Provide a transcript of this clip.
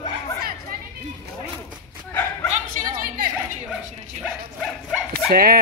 Sério.